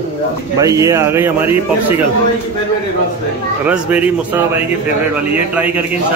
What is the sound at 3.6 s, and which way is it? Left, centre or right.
Speech, centre.